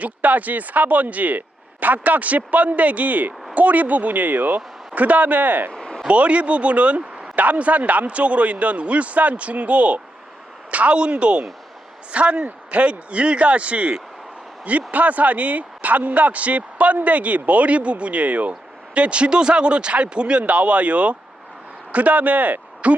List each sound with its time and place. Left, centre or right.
0.0 s speech: right
5.7 s a sound: centre
6.1 s a man's voice: right
10.9 s speech: right